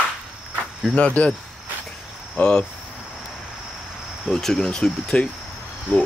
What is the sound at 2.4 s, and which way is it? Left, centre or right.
Speech, centre.